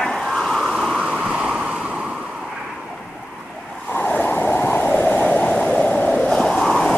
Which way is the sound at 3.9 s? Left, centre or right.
Left.